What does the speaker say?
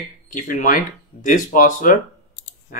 Keep in mind this password.